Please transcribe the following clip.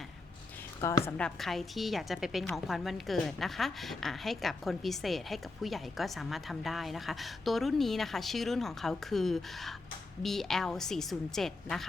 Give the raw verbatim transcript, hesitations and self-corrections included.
ก็สำหรับใครที่อยากจะไปเป็นของขวัญวันเกิดนะคะะให้กับคนพิเศษให้กับผู้ใหญ่ก็สามารถทำได้นะคะ ตัวรุ่นนี้นะคะ ชื่อรุ่นของเขาคือ บี แอล สี่ศูนย์เจ็ด นะคะ